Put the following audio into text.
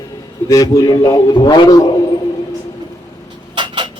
ഇതേപോലുള്ള ഒരുപാട്.